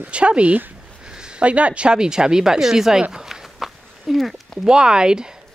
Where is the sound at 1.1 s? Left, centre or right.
Centre.